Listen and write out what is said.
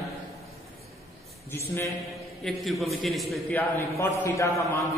जिसमें एक त्रिकोणमितीय निष्पत्ति यानी कॉट थीटा का मान।